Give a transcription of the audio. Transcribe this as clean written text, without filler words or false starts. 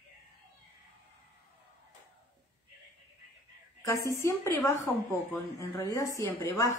Casi siempre baja un poco, en realidad siempre baja.